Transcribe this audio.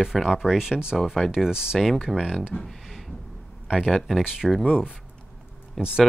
Different operation. So if I do the same command, I get an extrude move. Instead